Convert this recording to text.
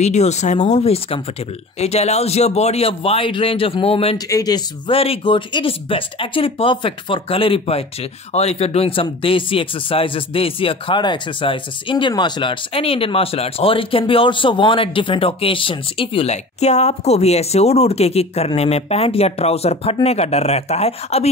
Videos, I'm always comfortable. It allows your body a wide range of movement. It is very good. It is best, actually perfect for Kalaripayattu, or if you're doing some Desi exercises, Desi Akhada exercises, Indian martial arts, any Indian martial arts, or it can be also worn at different occasions if you like. क्या आपको भी ऐसे उड़ उड़ के kick करने में pant या ट्राउजर फटने का डर रहता है? अभी।